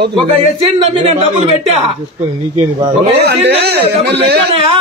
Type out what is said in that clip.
ఒక ఎస్సీని నమ్మి నేను డబ్బులు పెట్టా. ఒక ఎస్సీని నమ్మి నేను డబ్బులు పెట్టానయ్యా.